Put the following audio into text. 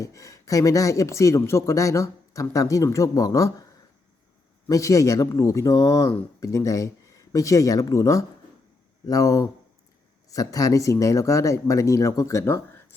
ใครไม่ได้ FC หนุ่มโชคก็ได้เนาะทำตามที่หนุ่มโชคบอกเนาะ ไม่เชื่ออย่าลบหลู่พี่น้อง เป็นยังไงไม่เชื่ออย่าลบหลู่เนาะ เรา ศรัทธาในสิ่งไหนเราก็ได้บารมีเราก็เกิดเนาะ